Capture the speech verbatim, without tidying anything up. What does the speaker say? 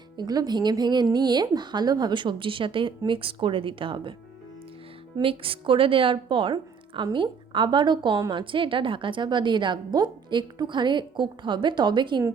এগুলো ভেঙে ভেঙে নিয়ে ভালোভাবে সবজির সাথে মিক্স করে দিতে হবে। মিক্স করে দেওয়ার পর আমি আবারও কম আছে এটা ঢাকা চাপা দিয়ে রাখবো, একটুখানি কুকড হবে তবে কিন্তু।